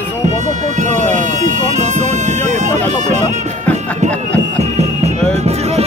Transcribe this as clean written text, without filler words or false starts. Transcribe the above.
Poison contre Tizon qui vient de prendre la victoire. Tizon.